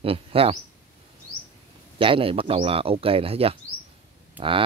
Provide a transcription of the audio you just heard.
Ừ, thấy không? Trái này bắt đầu là ok nè, thấy chưa?